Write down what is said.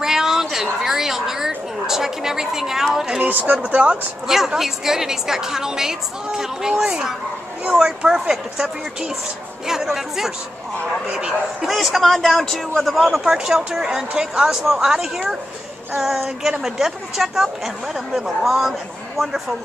Around and very alert and checking everything out. And he's good with dogs? With other dogs? Yeah, He's good, and he's got kennel mates, little kennel mates. So. You are perfect, except for your teeth. Yeah, that's it. Oh, baby. Please come on down to the Baldwin Park Shelter and take Oslo out of here. Get him a dental checkup and let him live a long and wonderful